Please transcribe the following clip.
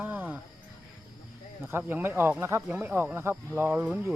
นะครับยังไม่ออกนะครับยังไม่ออกนะครับ รอลุ้นอยู่